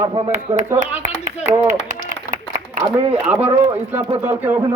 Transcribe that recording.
Performance করেছো। তো আমি আবারও ইসলামপুর দলকে অভিনন্দন।